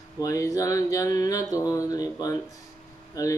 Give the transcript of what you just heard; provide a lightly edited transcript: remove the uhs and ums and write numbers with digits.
وإذا الجنة أزلفت.